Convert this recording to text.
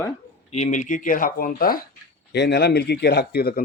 ಈ Milky care ಹಾಕುವಂತ ಏನೆಲ್ಲ ಮಿಲ್ಕಿ ಕೇರ್ ಹಾಕ್ತೀವಿ ಅದಕ್ಕೆ.